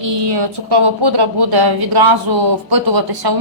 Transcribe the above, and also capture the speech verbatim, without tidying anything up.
І цукрова пудра буде відразу впитуватися в